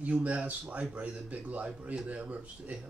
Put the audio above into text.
UMass Library, the big library in Amherst, they have.